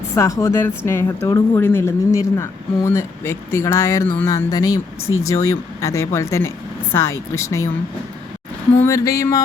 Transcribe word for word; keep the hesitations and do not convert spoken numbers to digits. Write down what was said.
സഹോദര സ്നേഹത്തോടു കൂടി നിലനിന്നിരുന്ന മൂന്ന് വ്യക്തികളായിരുന്നു നന്ദനയും സിജോയും അതേപോലെ തന്നെ സായി കൃഷ്ണയും. മൂവരുടെയും.